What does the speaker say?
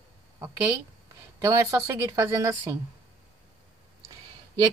Ok? Então, é só seguir fazendo assim. E